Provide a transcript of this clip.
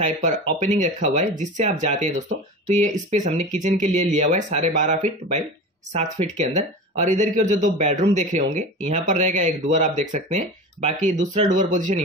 Side पर opening रखा हुआ है, जिससे आप जाते हैं दोस्तों तो ये स्पेस हमने किचन के लिए लिया हुआ है 12.5 feet by 7 feet के अंदर। और इधर की ओर जो दो बेडरूम देख रहे होंगे, यहाँ पर रहेगा एक डोर आप देख सकते हैं, बाकी दूसरा डोर पोजीशन।